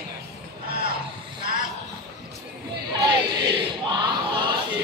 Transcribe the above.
2、3。